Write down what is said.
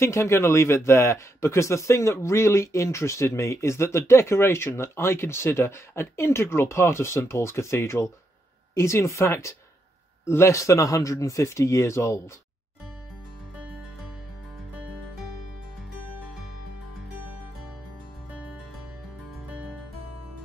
Think I'm going to leave it there, because the thing that really interested me is that the decoration that I consider an integral part of St Paul's Cathedral is in fact less than 150 years old.